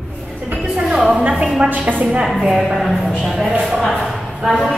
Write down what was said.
So dito sa loob, nothing much kasi nga bare pa lang po siya. Pero ito nga, bago.